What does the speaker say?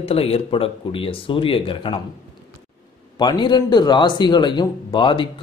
ஏற்படக்கூடிய சூரிய கிரகணம் 12 ராசிகளையும் பாதிக்கும்.